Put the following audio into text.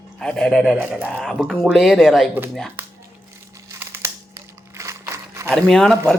அடடடடடா, அமுக்குங்குள்ளேயே நேராகி போடுங்க. அருமையான.